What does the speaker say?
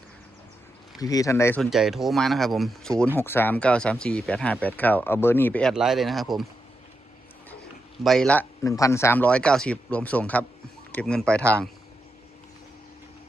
พี่ๆท่านใดสนใจโทรมานะครับผม 0639348589 เอาเบอร์นี้ไป add ไลน์เลยนะครับผม ใบละ 1,390 รวมส่งครับ เก็บเงินปลายทาง